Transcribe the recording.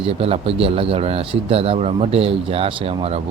જે પેલા પગે લગાડવાના, સીધા જ આપણા મઢે આવી જાય. આ છે અમારા.